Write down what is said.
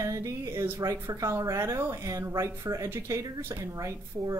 Kennedy is right for Colorado and right for educators and right for